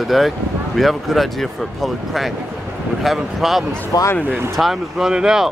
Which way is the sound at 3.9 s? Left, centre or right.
Left.